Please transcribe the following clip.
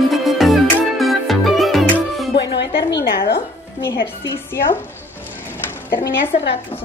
Bueno, he terminado mi ejercicio. Terminé hace rato,